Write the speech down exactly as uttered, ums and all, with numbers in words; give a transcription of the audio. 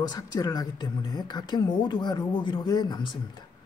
삭제를 하기 때문에 각행 모두가 로그 기록에 남습니다.